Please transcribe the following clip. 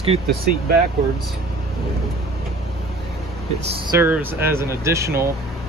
Scoot the seat backwards. It serves as an additional